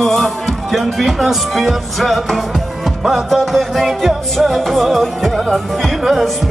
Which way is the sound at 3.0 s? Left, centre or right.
Centre.